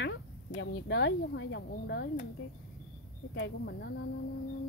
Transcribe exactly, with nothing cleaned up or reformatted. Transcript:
Dòng nhiệt đới chứ không phải dòng ôn đới, nên cái cái cây của mình nó nó nó nó.